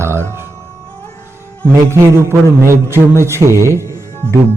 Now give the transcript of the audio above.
মেঘের উপর মেঘ জমেছে।